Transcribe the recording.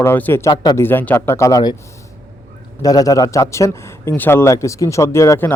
হয়েছে। চারটা ডিজাইন, চারটা কালারে। যারা যারা চাচ্ছেন ইনশাল্লাহ একটা স্ক্রিনশট দিয়ে রাখেন।